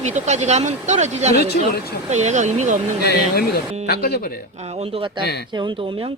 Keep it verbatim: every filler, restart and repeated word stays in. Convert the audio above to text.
이 도까지 가면 떨어지잖아요. 그죠? 그렇죠, 그렇죠. 그러니까 얘가 의미가 없는 거네요. 예, 예, 의미가 없- 다 꺼져버려요. 아, 온도가 딱 예. 제 온도 오면.